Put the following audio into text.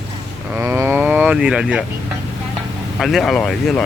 อ๋อ นี่แหละนี่แหละ อันนี้อร่อยนี่อร่อย